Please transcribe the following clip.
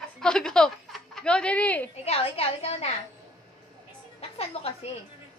Oh, go. Go, dali. Ikaw na. Laksan mo kasi.